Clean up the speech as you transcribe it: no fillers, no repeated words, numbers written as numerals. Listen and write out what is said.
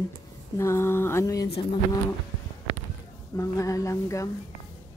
Na ano yan sa mga langgam.